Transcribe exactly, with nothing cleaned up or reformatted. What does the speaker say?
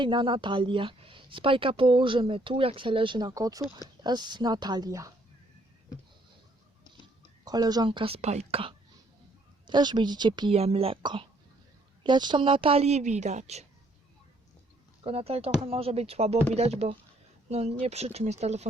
Na Natalię. Spajka położymy tu, jak se leży na kocu. Teraz Natalia. Koleżanka Spajka. Też widzicie, pije mleko. Zresztą Natalię widać. Tylko Natalię trochę może być słabo widać, bo no nie przy czym jest telefon.